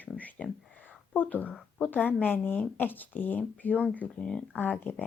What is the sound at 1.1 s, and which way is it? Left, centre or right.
A woman's voice, left.